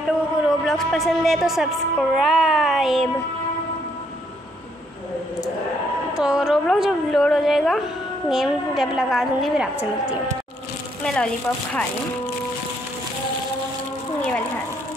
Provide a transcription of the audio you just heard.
लोगों को रोब्लॉक्स पसंद है तो सब्सक्राइब। तो रोब्लॉक्स जब लोड हो जाएगा, गेम जब लगा दूँगी फिर आपसे मिलती हूँ। मैं लॉलीपॉप खा रही हूँ, ये वाली खा रही हूँ।